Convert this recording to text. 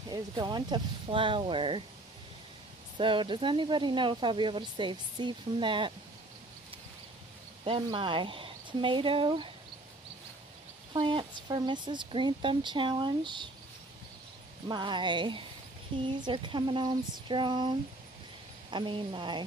Is going to flower. So does anybody know if I'll be able to save seed from that? Then my tomato plants for Mrs. Greenthumb Challenge. My peas are coming on strong. I mean, my